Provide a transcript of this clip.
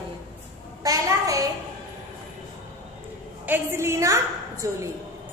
पहला है Angelina Jolie.